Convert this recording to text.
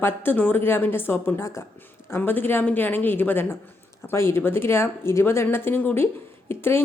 10 100 ഗ്രാമിന്റെ soap ഉണ്ടാക്കാം. 50 ഗ്രാമിന്റെ ആണെങ്കിൽ 20 എണ്ണം. അപ്പോൾ 20 ഗ്രാം 20 എണ്ണത്തിനും കൂടി ഇത്രയും.